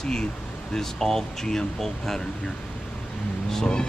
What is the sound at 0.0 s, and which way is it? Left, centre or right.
Speech, centre.